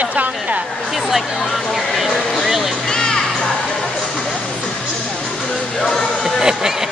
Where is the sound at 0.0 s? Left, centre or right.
Right.